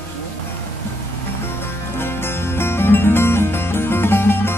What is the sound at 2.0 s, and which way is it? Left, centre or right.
Music, left.